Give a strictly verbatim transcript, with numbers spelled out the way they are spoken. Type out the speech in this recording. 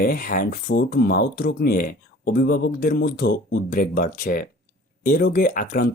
Hand foot mouth রোগ নিয়ে অভিভাবকদের মধ্যে উদ্বেগ বাড়ছে। এ রোগে আক্রান্ত।